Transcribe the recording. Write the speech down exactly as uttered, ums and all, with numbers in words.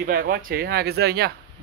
Về các bác chế hai cái dây nhá.